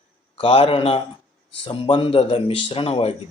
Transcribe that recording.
ಕಾರಣ ಸಂಬಂಧದ ಮಿಶ್ರಣವಾಗಿದೆ.